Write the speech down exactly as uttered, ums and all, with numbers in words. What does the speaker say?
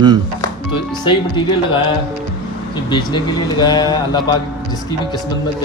तो सही मटेरियल लगाया है कि बेचने के लिए लगाया है। अल्लाह पाक जिसकी भी किस्मत में।